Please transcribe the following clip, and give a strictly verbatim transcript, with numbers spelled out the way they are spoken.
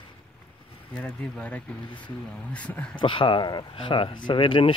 یاره دې باره کې به زه څه ووایم اوس؟ ښه ښه، څه ویلی.